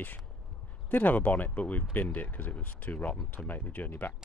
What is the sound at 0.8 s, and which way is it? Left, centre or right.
Speech, left.